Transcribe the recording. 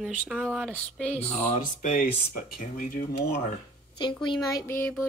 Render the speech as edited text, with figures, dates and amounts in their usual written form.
There's not a lot of space. Not a lot of space, but can we do more? I think we might be able